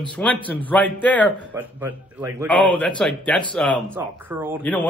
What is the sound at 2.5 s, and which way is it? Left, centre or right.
Speech, centre.